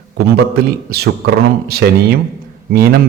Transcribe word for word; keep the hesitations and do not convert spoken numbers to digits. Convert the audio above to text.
കുംഭത്തിൽ ശുക്രനും ശനിയും, മീനം.